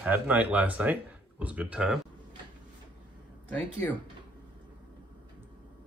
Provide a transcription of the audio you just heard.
Had night last night. It was a good time. Thank you.